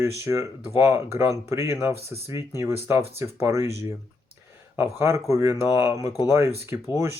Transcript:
Ще два гран-прі на Всесвітній виставці в Парижі. А в Харкові на Миколаївській площі.